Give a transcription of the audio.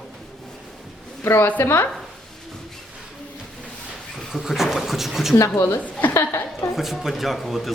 Просимо. Хочу На голос. Хочу подякувати.